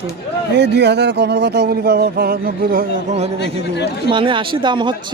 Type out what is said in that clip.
এই 2000 কমের কথা বলি বাবা, 95 এরকম হলে বেশি দেবো। মানে 80 দাম হচ্ছে।